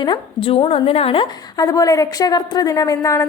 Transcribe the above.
ദിനം ജൂൺ 1-നാണ്. അതുപോലെ രക്ഷകർതൃ ദിനം എന്നാണെന്ന്